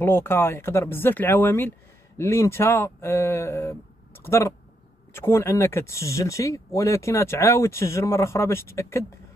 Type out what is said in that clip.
بلوكا، يقدر بزاف العوامل اللي انت تقدر تكون انك تسجلتي ولكن تعاود تسجل مرة أخرى باش تأكد.